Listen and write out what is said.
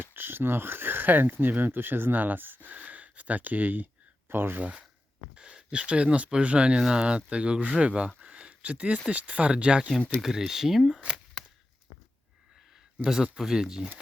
No chętnie bym tu się znalazł w takiej porze. Jeszcze jedno spojrzenie na tego grzyba. Czy ty jesteś twardziakiem tygrysim? Bez odpowiedzi.